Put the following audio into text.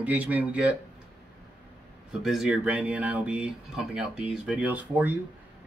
Engagement we get, the busier Brandy and I will be pumping out these videos for you.